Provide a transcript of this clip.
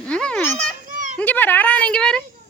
இங்கே பாரு ஆராதனை, இங்கே பாரு.